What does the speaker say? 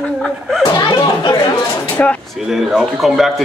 See you later. I hope you come back to.